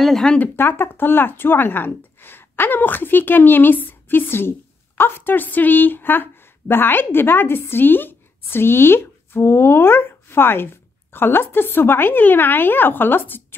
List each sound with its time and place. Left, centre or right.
0.0 s speech: centre
0.6 s a woman's voice: left